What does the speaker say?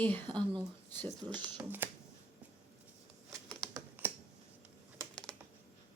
А ну, це про що?